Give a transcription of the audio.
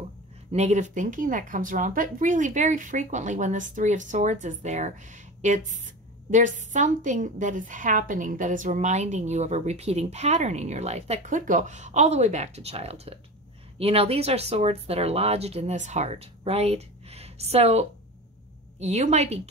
Negative thinking that comes around, but really very frequently when this Three of Swords is there, there's something that is happening that is reminding you of a repeating pattern in your life that could go all the way back to childhood. You know, these are swords that are lodged in this heart, right? So you might be